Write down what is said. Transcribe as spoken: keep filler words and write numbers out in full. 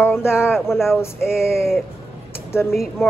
Found out when I was at the meat market.